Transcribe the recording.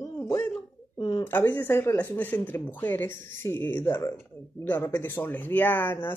Bueno, a veces hay relaciones entre mujeres, sí, de repente son lesbianas.